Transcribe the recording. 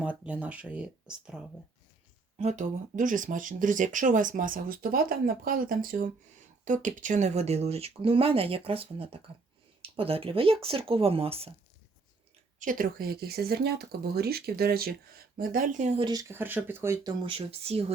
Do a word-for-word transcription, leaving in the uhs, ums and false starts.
Для нашої страви. Готово. Дуже смачно. Друзі, якщо у вас маса густувата, напхали там всього, то кипяченої води ложечку. Ну, у мене якраз вона така податлива, як сиркова маса. Ще трохи якихось зерняток або горішків. До речі, мигдальні горішки хорошо підходять, тому що всі